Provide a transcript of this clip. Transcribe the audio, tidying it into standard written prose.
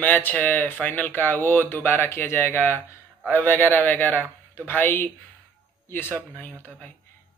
Match है final का वो दोबारा किया जाएगा वगैरह वगैरह। तो भाई ये सब नहीं होता भाई।